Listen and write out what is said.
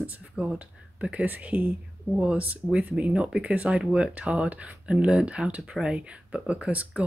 Of God, because he was with me, not because I'd worked hard and learnt how to pray, but because God.